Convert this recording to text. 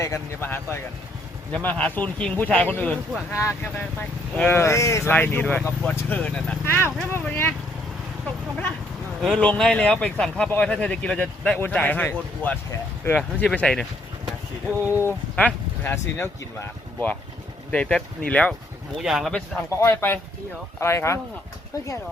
กันอย่ามาหาต่อยกัน อย่ามาหาซูนคิงผู้ชายคนอื่น ผัวค่ะไปไป เออไล่หนีด้วย กับผัวเธอนั่นน่ะ อ้าวแล้วมันเป็นไงตกลงไปละ เออลงได้แล้วไปสั่งข้าวป้าอ้อยถ้าเธอจะกินเราจะได้โอนจ่ายให้ โอนอวดแท้ เออไม่ใช่ไปใส่เนี่ย หาซื้อ โอ้ฮะ หาซื้อแนวกินมา บัวเดี๋ยวแต่นี่แล้ว หมูย่างแล้วไปสั่งป้าอ้อยไป เดี๋ยว อะไรคะ ก็แค่หรอ